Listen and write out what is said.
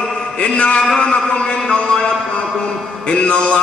Inna akramakum indallahi atqakum. Innallaha.